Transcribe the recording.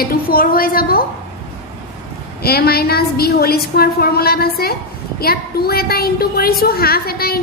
এইটো 4 হৈ যাব। A minus b whole square ফৰ্মুলাত আছে। ইয়াত 2 এটা ইনটু কৰিছোঁ, হাফ এটা।